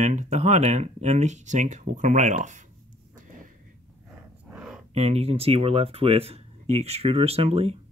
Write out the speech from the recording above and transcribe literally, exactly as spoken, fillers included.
And the hot end and the heatsink will come right off. And you can see we're left with the extruder assembly.